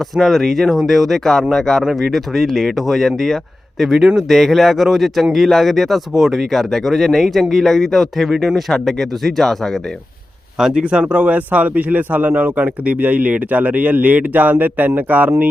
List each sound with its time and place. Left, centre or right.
0.2 s a man's voice: centre
1.8 s a man's voice: centre
4.3 s a man's voice: centre
10.6 s a man's voice: centre
10.8 s a man's voice: right